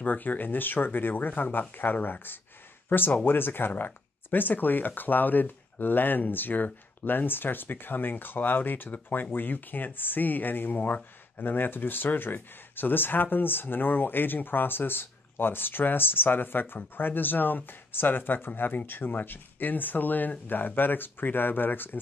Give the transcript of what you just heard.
Berk here. In this short video, we're going to talk about cataracts. First of all, what is a cataract? It's basically a clouded lens. Your lens starts becoming cloudy to the point where you can't see anymore, and then they have to do surgery. So this happens in the normal aging process, a lot of stress, side effect from prednisone, side effect from having too much insulin, diabetics, pre-diabetics,